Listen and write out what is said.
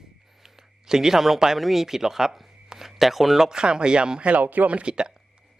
สิ่งที่ทำลงไปมันไม่มีผิดหรอกครับ แต่คนรอบข้างพยายามให้เราคิดว่ามันผิดอะ